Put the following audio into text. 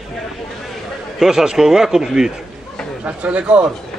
Tu sa scuola qua, come si dice? Salsa de corpo.